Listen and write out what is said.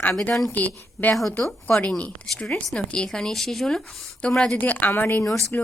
আবেদনকে ব্যাহত করেনি। স্টুডেন্টস, নোটটি এখানেই শেষ হলো। তোমরা যদি আমার এই নোটসগুলো